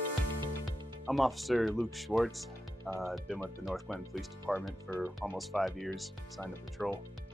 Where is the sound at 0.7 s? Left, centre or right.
Centre.